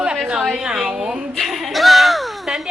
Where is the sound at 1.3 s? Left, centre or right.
Centre.